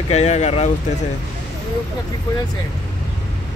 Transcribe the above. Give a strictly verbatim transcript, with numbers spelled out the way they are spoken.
Que haya agarrado usted ese. Yo creo que aquí fue en el centro.